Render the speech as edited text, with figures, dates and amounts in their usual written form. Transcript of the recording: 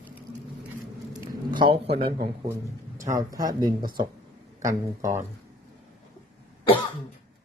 เขาคนนั้นของคุณ ชาวธาตุดินประสบกันย์กร